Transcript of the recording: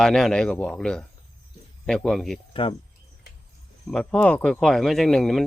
แนวไหนก็บอกเลยในความคิด ครับ บัดพ่อค่อยๆมาจังหนึ่งนี่มัน